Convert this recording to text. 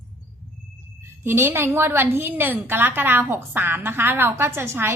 ทีนี้ในงวดวันที่ 1 กรกฎาคม 63 นะคะ เราก็จะใช้